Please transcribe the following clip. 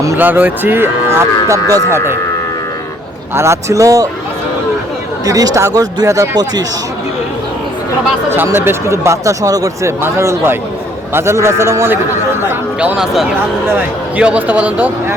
আমরা রয়েছি আফতাবগঞ্জ হাটে, আর আজ ছিল 30 আগস্ট 2025। সামনে বেশ কিছু বাচ্চা সংগ্রহ করছে মাজারুল ভাই। মাজারুল ভাই, আসসালামু আলাইকুম, কেমন আছেন? কি অবস্থা বলেন তো?